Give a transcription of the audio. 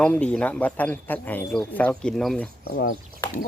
นมดีเนาะบ่ทันให้ลูกสาวกินนมอยู่ เพราะว่า